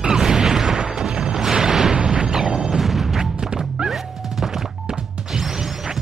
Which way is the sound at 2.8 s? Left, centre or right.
Centre.